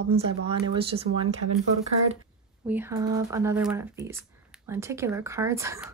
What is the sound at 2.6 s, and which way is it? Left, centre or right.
Speech, centre.